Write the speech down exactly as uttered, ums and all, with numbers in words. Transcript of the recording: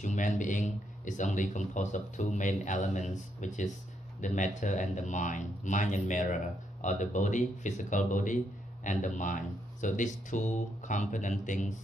Human being is only composed of two main elements, which is the matter and the mind, mind and matter, or the body, physical body, and the mind. So these two component things.